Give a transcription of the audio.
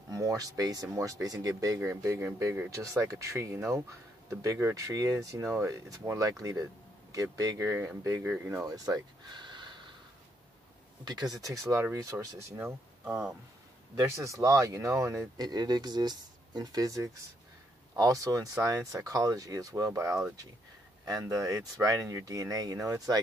more space and more space and get bigger and bigger and bigger, just like a tree, you know. The bigger a tree is, you know, it's more likely to get bigger and bigger, you know. It's like, because it takes a lot of resources, you know. There's this law, you know, and it exists in physics, also in science, psychology as well, biology, and it's right in your DNA, you know. It's like